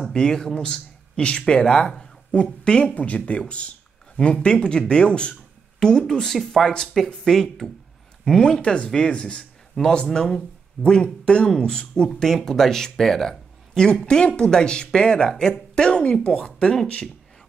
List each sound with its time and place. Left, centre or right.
0.1 s a man's voice: centre
2.9 s speech: left; by 7.7 s centre
8.4 s speech: centre
9.4 s a sound: centre
10.1 s speech: centre
12.1 s speech: centre